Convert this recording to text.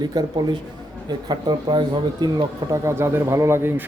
Liquor polish. এই খাটটার price হবে 3 লক্ষ টাকা। যাদের ভালো লাগে।